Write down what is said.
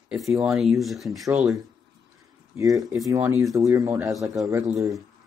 If you want to use a controller, if you want to use the Wii Remote as like a regular